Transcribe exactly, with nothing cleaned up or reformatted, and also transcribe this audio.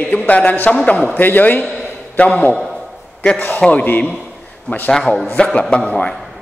Chúng ta đang sống trong một thế giới, trong một cái thời điểm mà xã hội rất là băng hoại.